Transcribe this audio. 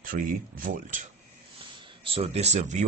3 volt. So this is a V.